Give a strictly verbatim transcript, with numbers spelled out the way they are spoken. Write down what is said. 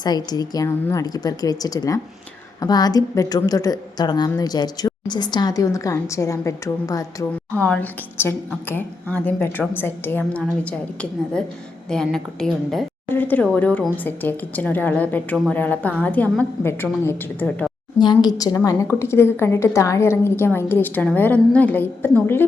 ആയിട്ടിരിക്കുകയാണ്, ഒന്നും അടുക്കി പെറുക്കി വെച്ചിട്ടില്ല. അപ്പോൾ ആദ്യം ബെഡ്റൂം തൊട്ട് തുടങ്ങാമെന്ന് വിചാരിച്ചു. ജസ്റ്റ് ആദ്യം ഒന്ന് കാണിച്ചു തരാം. Bedroom, bathroom, hall, kitchen ഒക്കെ. ആദ്യം ബെഡ്റൂം സെറ്റ് ചെയ്യാമെന്നാണ് വിചാരിക്കുന്നത്. ദേ അന്നക്കുട്ടിയുണ്ട്. ഓരോരുത്തർ ഓരോ റൂം സെറ്റ് ചെയ്യുക. കിച്ചൺ ഒരാൾ, ബെഡ്റൂം ഒരാൾ. അപ്പോൾ ആദ്യം അമ്മ ബെഡ്റൂം അങ്ങ് ഏറ്റെടുത്തു കേട്ടോ. ഞാൻ കിച്ചണും. അന്നക്കുട്ടിക്ക് ഇതൊക്കെ കണ്ടിട്ട് താഴെ ഇറങ്ങിയിരിക്കാൻ ഭയങ്കര ഇഷ്ടമാണ്. വേറെ ഒന്നുമല്ല, ഇപ്പം നുള്ളി.